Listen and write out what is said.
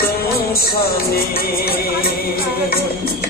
Sani.